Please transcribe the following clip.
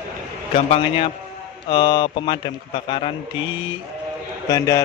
Gampangannya pemadam kebakaran di Bandara.